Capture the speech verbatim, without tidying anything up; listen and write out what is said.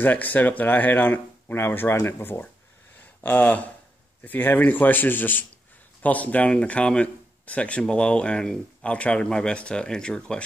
Exact setup that I had on it when I was riding it before. Uh, if you have any questions, just post them down in the comment section below, and I'll try my best to answer your questions.